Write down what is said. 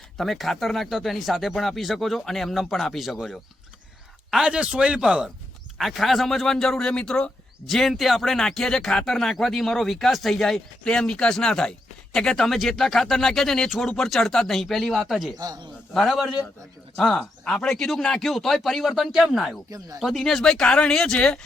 તમે ખાતર નાખતા તો એની સાથે પણ આપી શકો છો અને એમનેમ પણ આપી શકો છો. આ જે સોઇલ પાવર, આ ખાસ સમજવાની જરૂર છે મિત્રો. જેમ તે આપણે નાખીએ છીએ, ખાતર નાખવાથી મારો વિકાસ થઈ જાય તો એમ વિકાસ ના થાય. કે તમે જેટલા ખાતર નાખ્યા છે ને એ છોડ ઉપર ચડતા જ નહીં, પહેલી વાત જ એ. બરાબર છે? હા, આપણે કીધું કે નાખ્યું તોય પરિવર્તન કેમ ના આવ્યું? તો દિનેશભાઈ, કારણ એ છે.